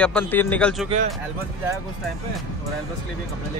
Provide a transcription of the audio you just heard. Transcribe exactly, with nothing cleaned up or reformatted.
अपन तीन निकल चुके हैं, एल्बस भी जाएगा कुछ टाइम पे, और एल्बस के लिए भी कपड़े।